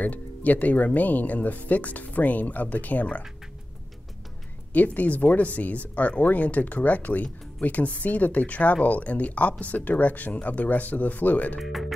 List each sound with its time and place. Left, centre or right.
0.0 s speech: left
4.7 s speech: left
11.6 s speech: centre